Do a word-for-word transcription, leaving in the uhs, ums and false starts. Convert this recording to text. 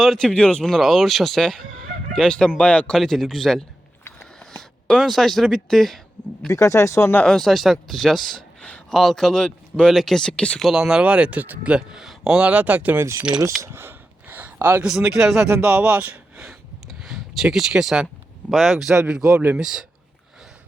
Ağır tip diyoruz bunlara, ağır şase. Gerçekten bayağı kaliteli, güzel. Ön saçları bitti. Birkaç ay sonra ön saç taktıracağız. Halkalı böyle kesik kesik olanlar var ya, tırtıklı. Onlardan taktırmayı düşünüyoruz. Arkasındakiler zaten daha var. Çekiç kesen. Bayağı güzel bir goblemiz.